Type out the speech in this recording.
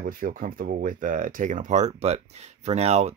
would feel comfortable with taking apart. But for now,